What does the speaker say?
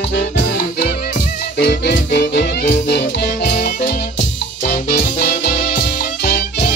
(no speech)